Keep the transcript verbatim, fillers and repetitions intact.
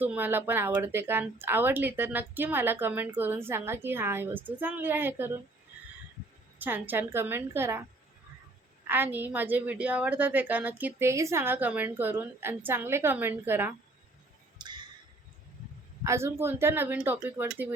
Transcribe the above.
तुम्हाला पण आवडते का? आणि आवडली तर नक्की मला कमेंट करून सांगा की हा, ही वस्तू चांगली आहे करून. छान छान कमेंट करा आणि माझे व्हिडिओ आवडतात आहे का नक्की तेही सांगा कमेंट करून आणि चांगले कमेंट करा. अजून कोणत्या नवीन टॉपिकवरती.